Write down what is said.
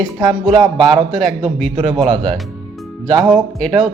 স্থানগুলা ভারতের একদম ভিতরে বলা যায়। যা হোক, এটা।